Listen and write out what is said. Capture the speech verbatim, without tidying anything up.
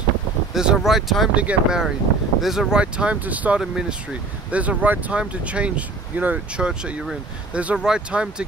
There's a right time to get married. There's a right time to start a ministry. There's a right time to change, you know, church that you're in. There's a right time to